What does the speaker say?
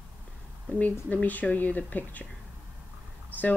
Let me show you the picture. So